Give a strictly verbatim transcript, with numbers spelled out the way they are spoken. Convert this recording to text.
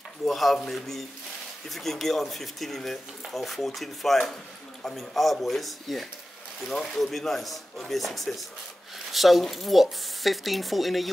We'll have maybe, if you can get on fifteen in it or fourteen fight, I mean, our boys. Yeah. You know, it'll be nice. It'll be a success. So what, fifteen, fourteen of